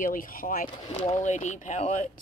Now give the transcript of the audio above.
Really high quality pellets.